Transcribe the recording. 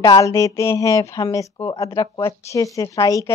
डाल देते हैं। हम इसको अदरक को अच्छे से फ्राई कर।